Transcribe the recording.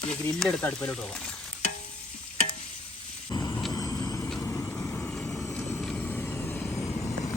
ഈ ഗ്രില്ലെടുത്ത് അടുപ്പിലോട്ട് പോകാം.